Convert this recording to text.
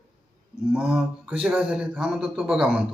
मग कसे काय झाले? हा म्हणतो तो बघा म्हणतो.